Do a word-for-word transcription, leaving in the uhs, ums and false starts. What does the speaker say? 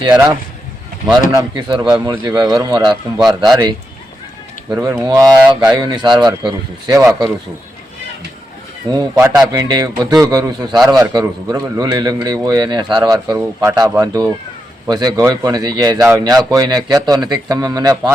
સિયારામ. મારું નામ કિશોરભાઈ મૂળજીભાઈ વરમોરા, કુંભાર ધારી, બરાબર. હું આ ગાયોની સારવાર કરું છું, સેવા કરું છું. હું પાટાપિંડી બધું કરું છું, સારવાર કરું છું, બરાબર. લૂલી લંગડી હોય એને સારવાર કરવું, પાટા બાંધવું. પછી કોઈ પણ જગ્યાએ જાઓ ત્યાં કોઈને કહેતો નથી કે તમે મને પાંચ.